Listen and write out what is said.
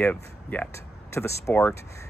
Give yet to the sport.